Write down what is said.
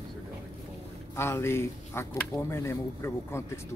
Ali ako pomenemo upravo u kontekstu